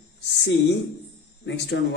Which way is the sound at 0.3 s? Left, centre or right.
Left.